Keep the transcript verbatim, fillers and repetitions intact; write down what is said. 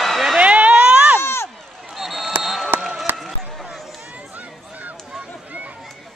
Get him!